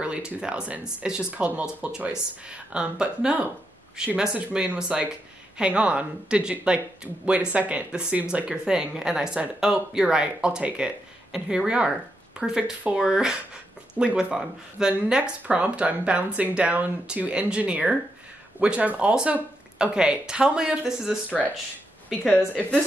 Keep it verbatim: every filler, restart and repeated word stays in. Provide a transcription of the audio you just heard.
Early two thousands. It's just called multiple choice. Um, but no, she messaged me and was like, hang on, did you, like, wait a second, this seems like your thing. And I said, oh, you're right, I'll take it. And here we are. Perfect for Linguathon. The next prompt, I'm bouncing down to engineer, which I'm also, okay, tell me if this is a stretch, because if this